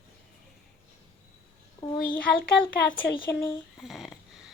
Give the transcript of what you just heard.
ওই হালকা হালকা আছে ওইখানে। হ্যাঁ।